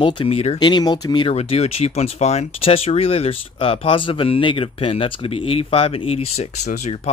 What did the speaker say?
Multimeter. Any multimeter would do, a cheap one's fine. To test your relay, there's a positive and a negative pin. That's going to be 85 and 86. Those are your